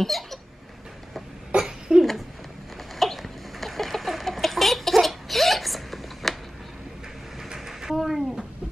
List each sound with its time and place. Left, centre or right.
0.0 s hiccup: centre
1.5 s cough: right
1.9 s babbling: right
3.0 s chicken: centre
7.5 s a sound: centre
7.9 s a sound: centre